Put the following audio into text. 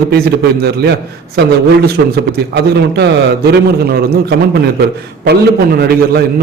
பேசிட்டு போயிருந்தார் இல்லையா? ஸோ அந்த ஓல்டு ஸ்டோன்ஸை பற்றி அதுக்கு மட்டும் துரைமுருகன் அவர் வந்து கமெண்ட் பண்ணியிருப்பார், பல்லு போன நடிகர்லாம் இன்னும்.